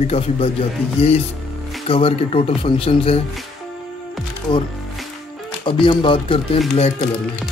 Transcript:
भी काफ़ी बच जाती है। ये इस कवर के टोटल फंक्शंस हैं। और अभी हम बात करते हैं ब्लैक कलर में।